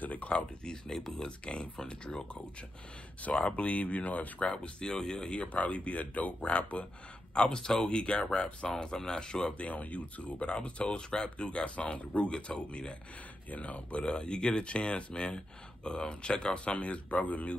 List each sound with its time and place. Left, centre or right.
0.0 s speech: left
0.7 s speech: centre
3.2 s speech: left
4.5 s speech: left
5.4 s speech: left
8.8 s speech: centre
9.6 s speech: left
10.4 s speech: left
13.5 s speech: left